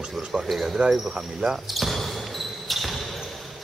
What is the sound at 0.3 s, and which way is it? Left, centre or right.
Speech, right.